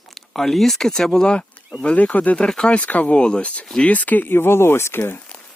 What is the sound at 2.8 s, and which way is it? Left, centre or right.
Speech, left.